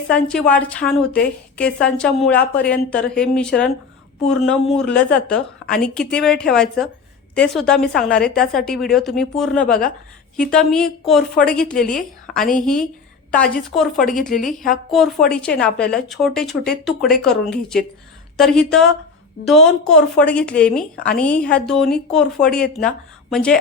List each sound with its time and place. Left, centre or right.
0.3 s speech: centre
14.0 s a woman's voice: left
14.8 s speech: centre